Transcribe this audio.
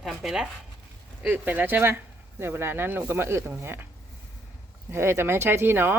ทำไปแล้ว อึไปแล้วใช่ไหมเดี๋ยวเวลานั้นหนูก็มาอึตรงเนี้ย เฮ้ยแต่ไม่ใช่ที่น้อง